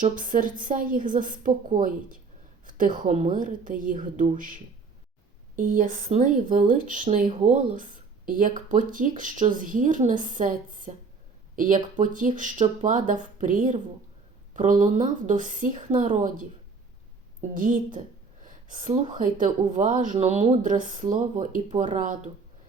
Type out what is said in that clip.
Щоб серця їх заспокоїть, втихомирити їх душі. І ясний величний голос, як потік, що з гір несеться, як потік, що пада в прірву, пролунав до всіх народів. Діти, слухайте уважно мудре слово і пораду.